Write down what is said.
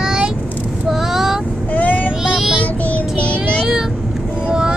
5, 4, 3, 2, 1.